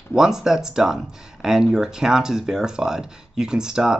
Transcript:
Once that's done and your account is verified, you can start